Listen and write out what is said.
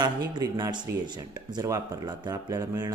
आहे Grignard's reagent जर वापरला तर आपल्याला मिळणार.